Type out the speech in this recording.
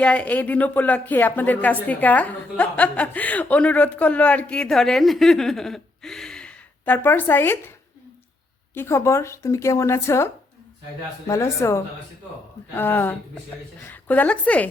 এই দিন উপলক্ষে আপনাদের কাছ থেকে অনুরোধ করলো আর কি, ধরেন। তারপর সাইদ, কি খবর? তুমি কেমন আছো? ভালো আছো? ক্ষুধা লাগছে?